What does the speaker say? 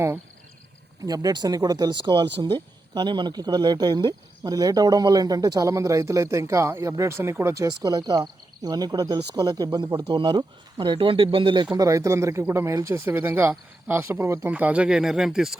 ఈ అప్డేట్స్ అన్ని కూడా తెలుసుకోవాల్సి ఉంది. కానీ మనకి ఇక్కడ లేట్ అయింది. మరి లేట్ అవ్వడం వల్ల ఏంటంటే చాలామంది రైతులైతే ఇంకా ఈ అప్డేట్స్ అన్ని కూడా చేసుకోలేక, ఇవన్నీ కూడా తెలుసుకోలేక ఇబ్బంది పడుతూ ఉన్నారు. మరి ఎటువంటి ఇబ్బంది లేకుండా రైతులందరికీ కూడా మేలు చేసే విధంగా రాష్ట్ర ప్రభుత్వం తాజాగా ఈ నిర్ణయం తీసుకుంది.